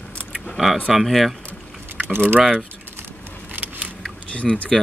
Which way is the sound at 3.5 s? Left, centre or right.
Right.